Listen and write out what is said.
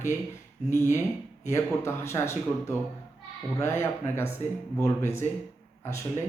নিয়ে ইয়ে করতো, হাসাহাসি করতো, ওরাই আপনার কাছে বলবে যে আসলে।